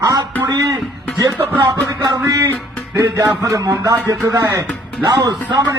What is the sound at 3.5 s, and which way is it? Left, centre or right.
Speech, right.